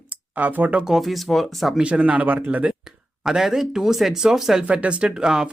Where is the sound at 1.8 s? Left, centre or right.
Right.